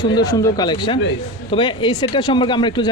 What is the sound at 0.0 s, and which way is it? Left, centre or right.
Speech, centre.